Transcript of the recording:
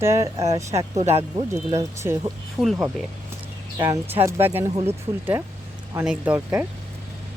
শাক তো রাখবো যেগুলো হচ্ছে ফুল হবে, কারণ ছাদ বাগানে হলুদ ফুলটা অনেক দরকার।